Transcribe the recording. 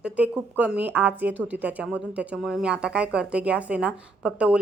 तर ते खूप कमी आच येत होती त्याच्यामधून. त्याच्यामुळे मी आता काय करते, गॅस आहे ना फक्त.